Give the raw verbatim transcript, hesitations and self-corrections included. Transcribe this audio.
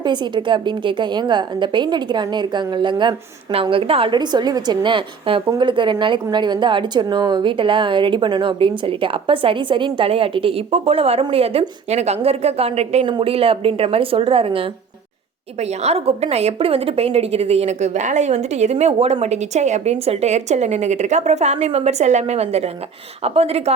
பேசிகிட்டு இருக்க அப்படின்னு கேட்க, ஏங்க அந்த பெயிண்ட் அடிக்கிற அண்ணன் இருக்காங்கல்லங்க, நான் உங்ககிட்ட ஆல்ரெடி சொல்லி வச்சிருந்தேன், பொங்கலுக்கு ரெண்டு நாளைக்கு முன்னாடி வந்து அடிச்சிடணும், வீட்டெல்லாம் ரெடி பண்ணணும் அப்படின்னு சொல்லிட்டு. அப்போ சரி சரின்னு தலையாட்டிட்டு இப்போ போல் வர முடியாது, எனக்கு அங்கே இருக்க கான்ட்ராக்டே இன்னும் முடியல அப்படின்ற மாதிரி சொல்கிறாருங்க. இப்போ யாரை கூப்பிட்டு நான் எப்படி வந்துட்டு பெயிண்ட் அடிக்கிறது, எனக்கு வேலையை வந்துட்டு எதுவுமே ஓட மாட்டேங்குச்சே அப்படின்னு சொல்லிட்டு எரிச்சலில் நின்றுக்கிட்டு இருக்கேன். அப்புறம் ஃபேமிலி மெம்பர்ஸ் எல்லாமே வந்துடுறாங்க. அப்போ வந்துட்டு.